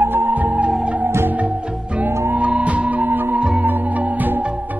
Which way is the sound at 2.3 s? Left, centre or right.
Right.